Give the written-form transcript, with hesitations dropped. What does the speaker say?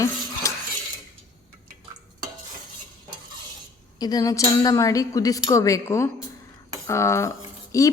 ಇದನ್ನು ಚಂದ ಮಾಡಿ ಕುದಿಸ್ಕೋಬೇಕು. ಈ.